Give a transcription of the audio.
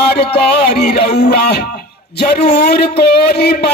करी रउआ जरूर कोई।